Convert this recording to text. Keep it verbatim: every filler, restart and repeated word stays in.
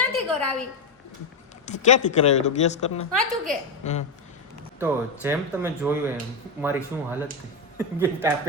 ક્યાંથી કરાવી? ક્યાંથી કરાવી તો ગેસ કરના. સાચું કે? હમ. તો જેમ તમે જોયું એમ મારી શું હાલત થઈ. બે.